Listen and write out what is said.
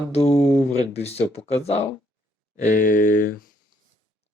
Вроде бы все показав.